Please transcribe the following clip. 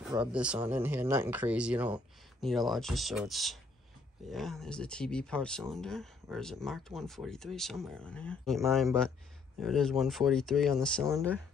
Rub this on in here. Nothing crazy. You don't need a lot, just so it's... Yeah, there's the TBParts cylinder. Where is it marked? 143 somewhere on here. Ain't mine, but there it is, 143 on the cylinder.